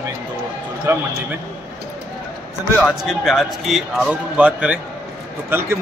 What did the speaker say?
इंदौर चोइथराम मंडी में। किसान भाई आज के प्याज की आवक की बात करें तो कल के